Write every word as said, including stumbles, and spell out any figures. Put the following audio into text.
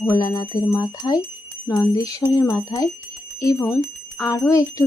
ভোলানাথের মাথায়, নন্দীশ্বরের মাথায় এবং আরও একটু।